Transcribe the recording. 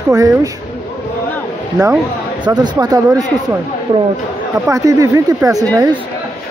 Correios? Não? Só transportador e excursões. Pronto. A partir de 20 peças, não é isso?